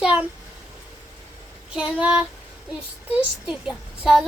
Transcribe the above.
Kenar üstü.